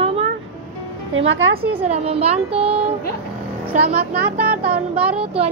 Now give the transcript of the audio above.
Mama, terima kasih sudah membantu. Selamat Natal, Tahun Baru, Tuhan.